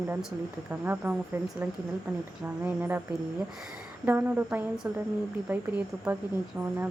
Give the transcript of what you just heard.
சொல்லிட்டு இருக்காங்க. அப்புறம் அவங்க ஃப்ரெண்ட்ஸ் எல்லாம் கிண்டல் பண்ணிட்டு இருக்காங்க, என்னடா பெரிய டானோட பையன் சொல்கிற நீ இப்படி போய் பெரிய துப்பாக்கி நீட்டணும்னு.